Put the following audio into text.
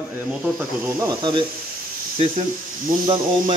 Motor takoz oldu ama tabi sesin bundan olmaya.